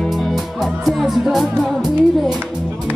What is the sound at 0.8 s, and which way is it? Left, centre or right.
Music, centre.